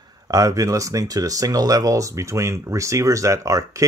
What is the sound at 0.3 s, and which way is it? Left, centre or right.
Speech, right.